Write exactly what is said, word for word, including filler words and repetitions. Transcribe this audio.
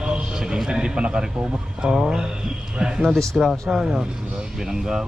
Aksidente, hindi pa nakarecover. Oo. Oh, na-disgrasya niya. Binangga.